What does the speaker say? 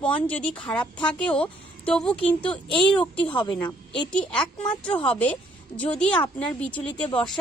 স্পন যদি খারাপ থাকেও তবু কিন্তু এই রোগটি হবে না। এটি একমাত্র হবে যদি আপনার বিচুলিতে বর্ষা।